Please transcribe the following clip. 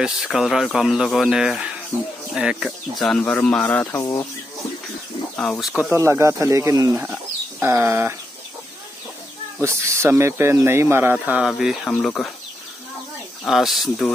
इस कल रात को हम लोगों ने एक जानवर मारा था, वो उसको तो लगा था लेकिन उस समय पे नहीं मारा था। अभी हम लोग आज।